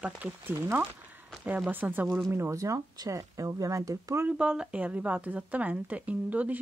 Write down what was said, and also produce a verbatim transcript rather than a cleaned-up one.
Pacchettino è abbastanza voluminoso, c'è ovviamente il Pluriball, è arrivato esattamente in dodici.